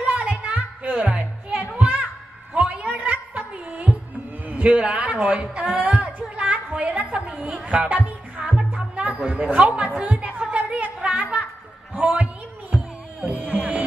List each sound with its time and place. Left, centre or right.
0.0 s music: right
2.5 s a sound: right
9.2 s a man's voice: right
10.1 s music: right
11.9 s a sound: right
13.2 s music: right